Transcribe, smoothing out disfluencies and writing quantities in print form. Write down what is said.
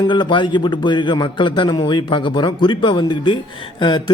பாதிக்கப்பட்டு போயிருக்கிற மக்களை தான் நம்ம போய் பார்க்க போகிறோம். குறிப்பாக வந்துக்கிட்டு.